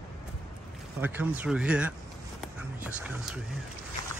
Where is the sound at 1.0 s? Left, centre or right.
Centre.